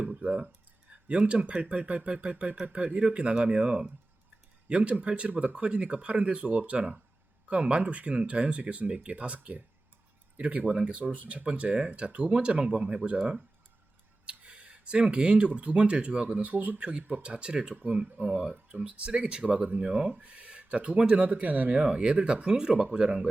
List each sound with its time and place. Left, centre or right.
0.0 s a sound: right
1.0 s speech: right
21.2 s speech: right